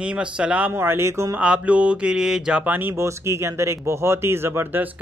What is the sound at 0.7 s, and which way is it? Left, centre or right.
Speech, right.